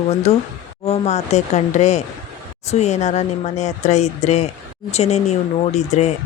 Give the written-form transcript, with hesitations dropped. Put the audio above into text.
ಒಂದು ಗೋಮಾತೆ ಕಂಡ್ರೆ, ಹಸು ಏನಾರ ನಿಮ್ಮ ಮನೆ ಹತ್ರ ಇದ್ದರೆ, ಮುಂಚೆನೇ ನೀವು ನೋಡಿದರೆ.